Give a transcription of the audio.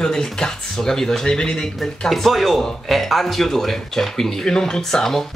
Del cazzo, capito? Cioè i peli del cazzo. E poi oh, è antiodore, cioè quindi non puzziamo.